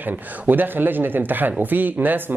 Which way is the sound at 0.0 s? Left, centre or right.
Right.